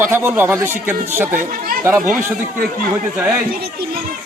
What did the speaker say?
কথা বলবো আমাদের শিক্ষার্থীদের সাথে, তারা ভবিষ্যতে কে কি হতে চায়। এই।